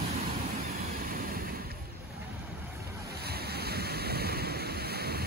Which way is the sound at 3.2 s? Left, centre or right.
Right.